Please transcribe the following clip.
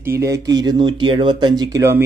സിറ്റിയിലേക്ക് 275 kilometre.